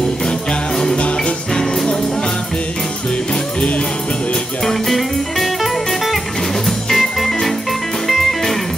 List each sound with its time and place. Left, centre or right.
0.2 s music: centre
0.9 s music: left
4.6 s music: centre